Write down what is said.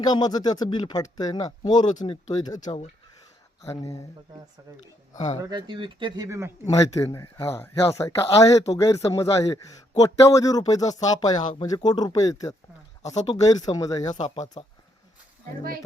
कामाचं त्याचं बिल फाटतंय ना, मोरच निघतोय त्याच्यावर आणि बघा, असा काय विषय नाही. हा. तर काय ती विकतेत हे बी माहिती. माहिती नाही. हा, हे असं आहे का आहे तो गैरसमज आहे. कोट्यावधी रुपयाचा साप आहे हा, म्हणजे कोट रुपये येतात असा तो गैरसमज आहे ह्या सापाचा. आणि.